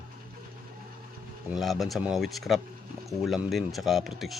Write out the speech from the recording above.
Panglaban sa mga witchcraft, makulam din, tsaka protection.